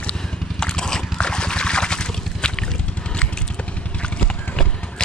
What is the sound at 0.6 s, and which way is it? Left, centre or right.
Liquid, left.